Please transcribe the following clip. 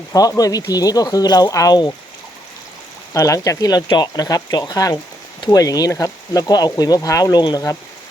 เพาะด้วยวิธีนี้ก็คือเราเอา หลังจากที่เราเจาะนะครับ เจาะข้างถ้วยอย่างนี้นะครับ แล้วก็เอาขุยมะพร้าวลงนะครับ